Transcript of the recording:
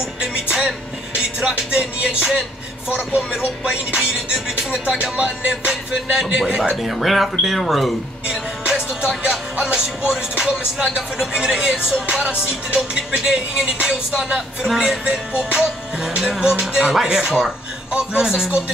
Det är mitt hem, i trakten igen känd. Fara kommer hoppa in i bilen, du blir tvungen tagga mannen vän. För när det My boy about damn ran off the damn road. Bäst att tagga, annars i Boris du kommer slagga. För de yngre är som parasiter, de klipper det, ingen idé att stanna. För de lever på brott, den botten I like that part. Avlossar skotten.